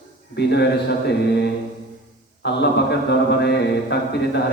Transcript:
বিনয়ের সাথে আল্লাহ পাকের দরবারে তাকবীরে।